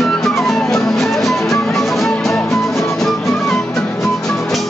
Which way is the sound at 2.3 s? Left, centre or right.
Left.